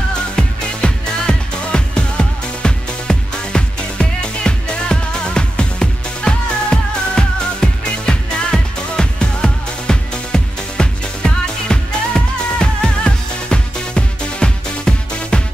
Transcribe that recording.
Give me the night for love. I just can't get enough. Oh, give me the night for love. Much is not enough.